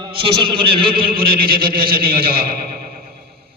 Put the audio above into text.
শোষণ করে, লুণ্ঠন করে নিজেদের দেশে নিয়ে যাওয়া।